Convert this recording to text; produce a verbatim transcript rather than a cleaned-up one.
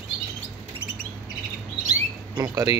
من قريب.